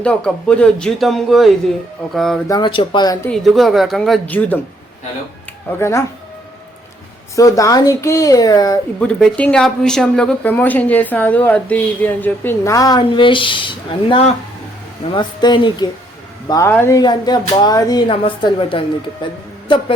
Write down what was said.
అంటే ఒకప్పుడు జీవితం కూడా ఇది ఒక విధంగా చెప్పాలంటే ఇది కూడా ఒక రకంగా జీవితం. హలో. ఓకేనా? సో దానికి ఇప్పుడు బెట్టింగ్ యాప్ విషయంలో కూడా ప్రమోషన్ చేసినారు అది ఇది అని చెప్పి. నా అన్వేష్ అన్నా నమస్తే నీకు, భారీగా అంటే భారీ నమస్తలు పెట్టాలి నీకు, పెద్ద.